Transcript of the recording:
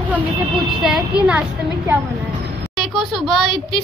Mummy से पूछते हैं कि नाश्ते में क्या बना है। देखो सुबह इतनी।